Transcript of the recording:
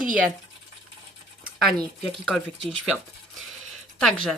Wigilię, ani w jakikolwiek dzień świąt. Także.